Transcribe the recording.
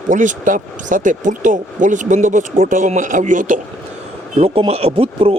Police staff સાથે પૂરતો police બંદોબસ્ત ગોઠવવામાં આવ્યો હતો. લોકોમાં અભૂતપૂર્વ.